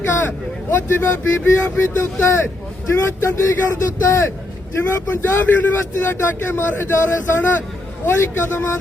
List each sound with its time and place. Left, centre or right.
0.0 s speech: left